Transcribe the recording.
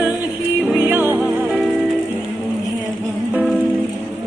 Here we are in heaven.